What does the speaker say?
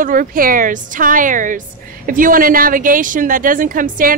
Repairs, tires. If you want a navigation that doesn't come standard.